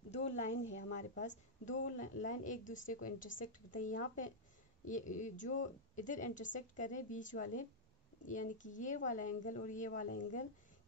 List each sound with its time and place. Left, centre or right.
0.1 s a woman's voice: left